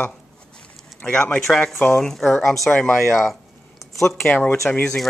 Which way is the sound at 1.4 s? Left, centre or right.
Centre.